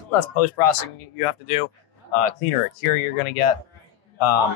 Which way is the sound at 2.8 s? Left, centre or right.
Left.